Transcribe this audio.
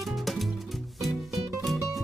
(no speech)